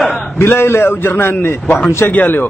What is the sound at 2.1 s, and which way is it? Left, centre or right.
Speech, left.